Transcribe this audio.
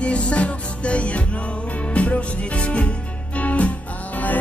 Se roste jednou provždycky. Ale